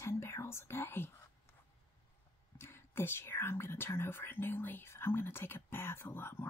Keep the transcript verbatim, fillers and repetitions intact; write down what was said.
ten barrels a day. This year I'm gonna turn over a new leaf. I'm gonna take a bath a lot more.